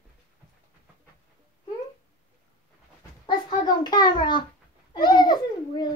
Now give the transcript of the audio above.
Let's hug on camera. Okay, this is really.